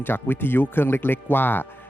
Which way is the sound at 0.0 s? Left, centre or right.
Left.